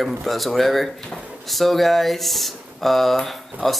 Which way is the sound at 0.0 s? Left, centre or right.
Centre.